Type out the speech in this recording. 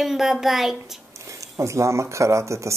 בבית. אז למה קראת את